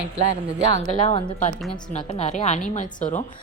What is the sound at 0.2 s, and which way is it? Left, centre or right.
Speech, right.